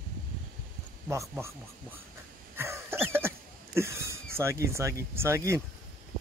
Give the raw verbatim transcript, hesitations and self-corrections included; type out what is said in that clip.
Bak bak bak bak. Sakin sakin sakin.